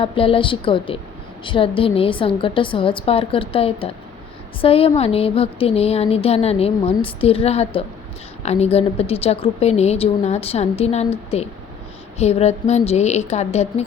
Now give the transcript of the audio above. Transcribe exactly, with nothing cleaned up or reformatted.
आपल्याला शिकवते, श्रद्धेने संकटं सहज पार करता येतात. संयमाने, भक्तीने आणि ध्यानाने मन स्थिर राहतं आणि गणपतीच्या कृपेने जीवनात शांती नांदते. हे व्रत म्हणजे एक आध्यात्मिक.